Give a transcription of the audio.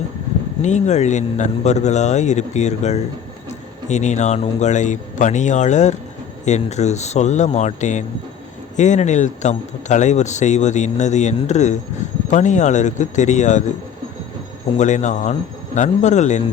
நீங்கள் என் நண்பர்களாய் இருப்பீர்கள். இனி நான் உங்களை பணியாளர் என்று சொல்ல மாட்டேன். ஏனெனில் தம் தலைவர் செய்வது இன்னது என்று பணியாளருக்கு தெரியாது. உங்களை நான் நண்பர்கள்.